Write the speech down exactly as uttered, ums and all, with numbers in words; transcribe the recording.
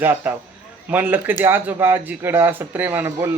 जाताव. म्हणलं कधी आजोबा आजीकडं असं प्रेमानं बोललं.